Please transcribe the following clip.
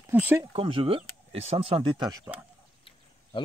Pousser comme je veux et ça ne s'en détache pas.